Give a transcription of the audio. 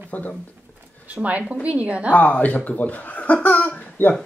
Verdammt. Schon mal ein Punkt weniger, ne? Ah, ich habe gewonnen. Ja.